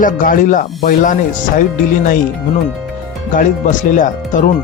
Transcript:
गाडीला बैलाने साईड दिली नाही म्हणून गाडीत बसलेल्या तरुण.